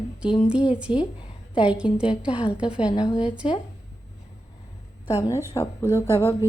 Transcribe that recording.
ডিম দিয়েছি তাই কিন্তু একটা হালকা ফেনা হয়েছে। তো আমরা সবগুলো কাবাব।